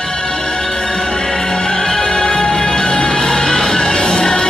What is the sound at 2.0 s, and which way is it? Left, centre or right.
Music, left.